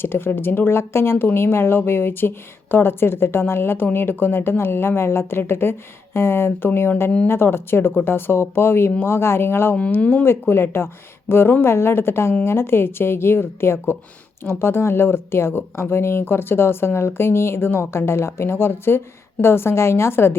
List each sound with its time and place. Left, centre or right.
0.0 s speech: left
9.7 s speech: centre
10.2 s speech: left